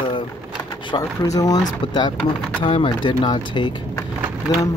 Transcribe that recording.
The Sharkruiser ones, but that time I did not take them.